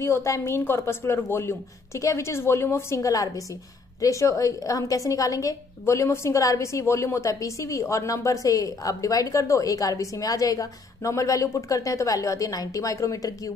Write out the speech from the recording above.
होता है mean corpuscular volume, ठीक है, which is volume of single RBC. Ratio हम कैसे निकालेंगे? Volume of single RBC, volume होता है पीसीवी और नंबर से आप डिवाइड कर दो, एक आरबीसी में आ जाएगा। Normal value put करते हैं तो वैल्यू आती है 90 माइक्रोमीटर क्यूब।